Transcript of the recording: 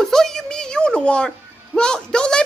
So you mean you, Noir. Well, don't let